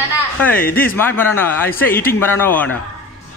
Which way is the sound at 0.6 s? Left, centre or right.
Left.